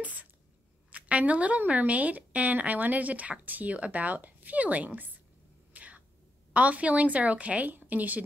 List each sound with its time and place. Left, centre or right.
0.0 s a sound: right
0.9 s a woman's voice: right
5.7 s whispering: right
6.5 s a woman's voice: right